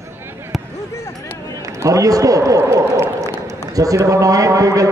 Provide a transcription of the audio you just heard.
और ये score Jersey number 9 कोई।